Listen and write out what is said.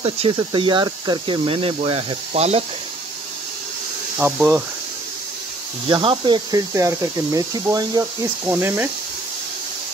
अच्छे से तैयार करके मैंने बोया है पालक। अब यहाँ पे एक फील्ड तैयार करके मेथी बोएंगे और इस कोने में।